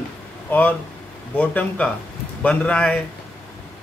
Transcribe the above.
और बॉटम का बन रहा है।